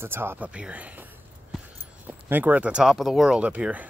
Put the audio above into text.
The top up here. I think we're at the top of the world up here.